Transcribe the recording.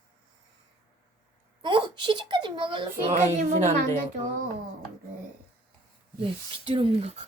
오, 휴지까지 먹으려고. 휴지까지 먹으면 안 안 돼. 되죠. 네. 네, 귀뚜라미가.